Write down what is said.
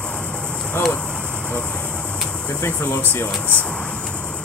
Oh, okay. Good thing for low ceilings.